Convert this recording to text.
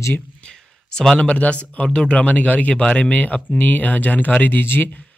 जी। सवाल number 10, Urdu drama निगारी के बारे में अपनी जानकारी दीजिए।